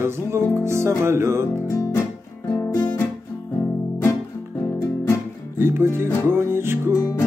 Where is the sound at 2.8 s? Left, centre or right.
Centre.